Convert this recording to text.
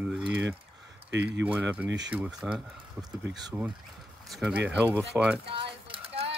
Of the year, you won't have an issue with that, with the big sword. It's going to be a hell of a fight. Guys, let's go.